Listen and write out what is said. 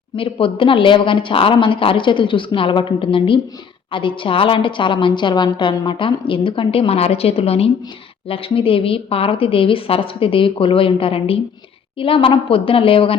మీరు పొద్దున లేవగానే చాలామందికి అరచేతులు చూసుకునే అలవాటు ఉంటుందండి. అది చాలా అంటే చాలా మంచి అలవాటు అనమాట. ఎందుకంటే మన అరచేతుల్లోని లక్ష్మీదేవి, పార్వతీదేవి, సరస్వతీదేవి కొలువై ఉంటారండి. ఇలా మనం పొద్దున లేవగానే.